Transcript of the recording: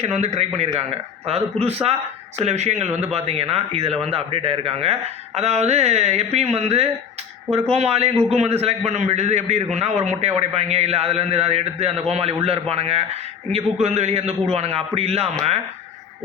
வந்து ட்ரை பண்ணியிருக்காங்க. அதாவது புதுசாக சில விஷயங்கள் வந்து பார்த்தீங்கன்னா இதில் வந்து அப்டேட் ஆயிருக்காங்க. அதாவது எப்பயும் வந்து ஒரு கோமாளியும் குக்கும் வந்து செலக்ட் பண்ணும் பொழுது எப்படி இருக்கும்னா, ஒரு முட்டையை உடைப்பாங்க, இல்லை அதுலேருந்து ஏதாவது எடுத்து அந்த கோமாளி உள்ளே இருப்பானுங்க, இங்கே குக்கு வந்து வெளியே இருந்து கூடுவானுங்க. அப்படி இல்லாமல்.